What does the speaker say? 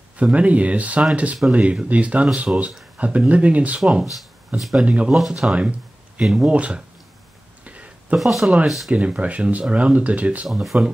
For many years, scientists believed that these dinosaurs had been living in swamps and spending a lot of time in water. The fossilised skin impressions around the digits on the front